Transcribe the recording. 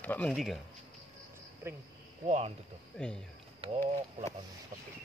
Mak mendi ga? Pring kuan tuh. Iya. Oh, kelapan seperti.